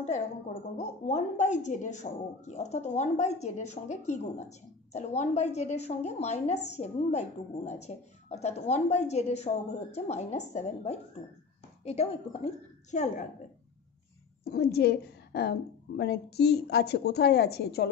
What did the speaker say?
এরকম করে করবো, ওয়ান বাই জেডের সহগ কী, অর্থাৎ ওয়ান বাই জেডের সঙ্গে কী গুণ আছে? তাহলে ওয়ান বাই জেডের সঙ্গে -7/2 গুণ আছে, অর্থাৎ ওয়ান বাই জেডের সহগ হচ্ছে -7/2। এটাও একটুখানি খেয়াল রাখবে যে মানে কি আছে, কোথায় আছে, চলো।